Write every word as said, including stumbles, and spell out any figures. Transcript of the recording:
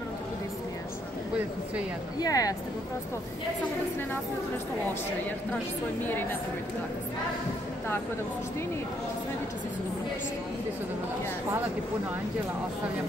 To bude i smiješno. Bude ti sve jedno. Jeste, pa prosto samo da se ne nastavlja to nešto loše, jer tražiš svoj mir i ne treba ti takve stvari. Tako da u suštini, što se mene tiče, svi su dobrodošli. Svi su dobrodošli. Hvala ti puno, Anđela, ostavljam.